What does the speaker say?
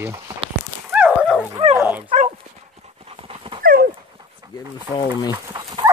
There's the dogs. Get them to follow me.